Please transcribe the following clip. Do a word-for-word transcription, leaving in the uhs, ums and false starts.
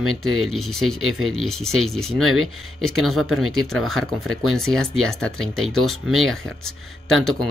Del dieciséis F dieciséis diecinueve es que nos va a permitir trabajar con frecuencias de hasta treinta y dos megahertz, tanto con